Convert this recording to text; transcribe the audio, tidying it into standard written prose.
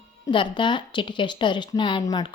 ಒಂದು ಅರ್ಧ ಚಿಟಿಕೆಯಷ್ಟು ಅರಿಶಿನ ಆ್ಯಡ್.